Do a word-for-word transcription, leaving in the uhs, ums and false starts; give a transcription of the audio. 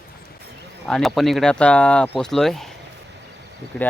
आणि आपण इकडे आता पोचलो आहे इकडे.